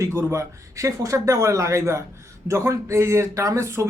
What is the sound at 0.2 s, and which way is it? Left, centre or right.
Speech, right.